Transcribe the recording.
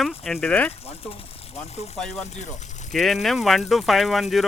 ఏంటిదే? 12510. KNM 12510.